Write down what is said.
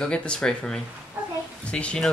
Go get the spray for me. Okay. See, she knows.